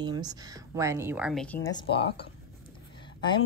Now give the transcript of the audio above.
When you are making this block. I am